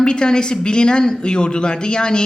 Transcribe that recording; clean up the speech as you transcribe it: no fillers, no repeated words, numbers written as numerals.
Bir tanesi bilinen ordulardı. Yani